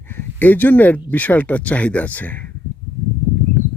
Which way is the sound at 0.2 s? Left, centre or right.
Left.